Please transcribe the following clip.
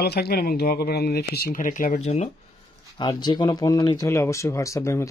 ভালো থাকবেন এবং দোয়া করবেন আমাদের ফিশিং ফাইটার ক্লাবের জন্য। আর যে কোনো পণ্য নিতে হলে অবশ্যই হোয়াটসঅ্যাপ।